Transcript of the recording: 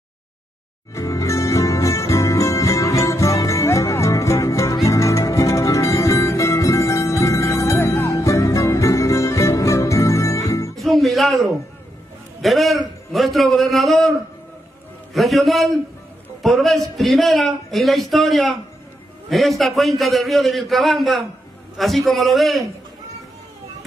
Es un milagro de ver nuestro gobernador regional por vez primera en la historia en esta cuenca del río de Vilcabamba, así como lo ve.